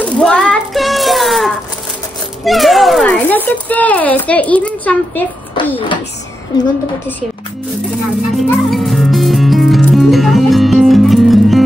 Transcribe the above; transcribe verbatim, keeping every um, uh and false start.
What the? Lord, look at this. There are even some fifties. I'm going to put this here.